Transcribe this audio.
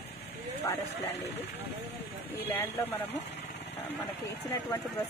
Forest land ఇది. ఈ ల్యాండ్లో మనము మనకి ఇచ్చినటువంటి.